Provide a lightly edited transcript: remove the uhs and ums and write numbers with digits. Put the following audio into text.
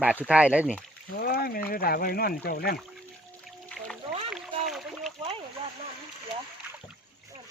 บาทสุดท้ายแล้วนี่ โอ้ยแม่จะด่าไว้นอนเจ้าเลี้ยง นอนเก่าไปยกไว้ญาติน้ำมันเสีย